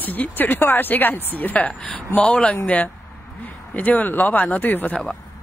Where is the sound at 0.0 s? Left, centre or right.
Left.